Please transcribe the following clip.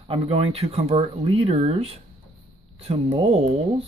I'm going to convert liters to moles.